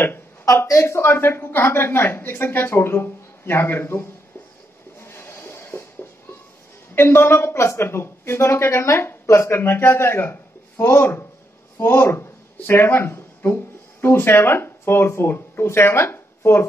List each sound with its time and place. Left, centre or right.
0.0 s a woman's voice: left
5.0 s a sound: left
7.0 s speech: left